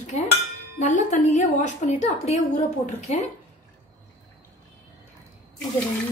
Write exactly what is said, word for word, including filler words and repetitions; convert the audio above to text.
நல்ல தண்ணியிலே வாஷ் பண்ணிவிட்டு அப்படியே ஊற போட்டிருக்கேன். இது.